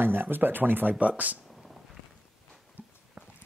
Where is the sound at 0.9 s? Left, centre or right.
Right.